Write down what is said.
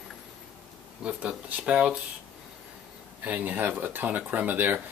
Lift up the spouts, and you have a ton of crema there.